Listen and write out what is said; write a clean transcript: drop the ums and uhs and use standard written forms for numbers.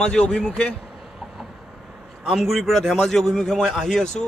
ধেমাজি অভিমুখে, আমগুৰিৰ পৰা ধেমাজি অভিমুখে মই আহি আছোঁ।